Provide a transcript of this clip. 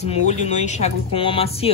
Molho no enxágue com amaciante.